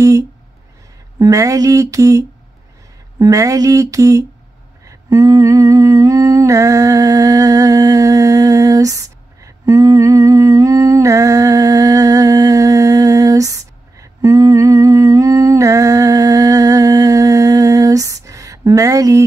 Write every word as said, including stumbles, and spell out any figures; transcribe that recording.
ملك ملك الناس الناس الناس ملك.